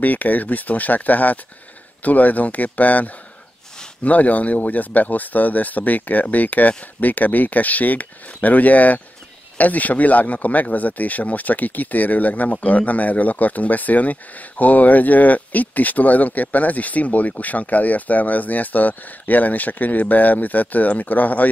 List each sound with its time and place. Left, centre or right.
0.0 s speech: left